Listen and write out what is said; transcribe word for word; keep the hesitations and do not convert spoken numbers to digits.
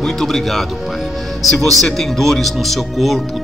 Muito obrigado, Pai. Se você tem dores no seu corpo,